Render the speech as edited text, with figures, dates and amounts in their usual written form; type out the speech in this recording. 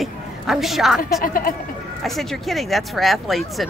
I was shocked. I said, "You're kidding, that's for athletes." And